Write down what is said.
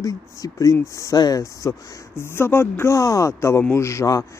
Выйти принцессу за богатого мужа.